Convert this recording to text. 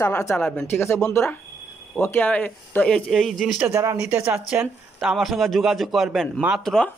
চালাবেন, ঠিক আছে বন্ধুরা? ওকে, তো এই জিনিসটা যারা নিতে চাচ্ছেন তা আমার সঙ্গে যোগাযোগ করবেন। মাত্র।